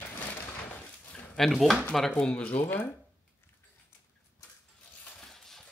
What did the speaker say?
En de bon, maar daar komen we zo bij.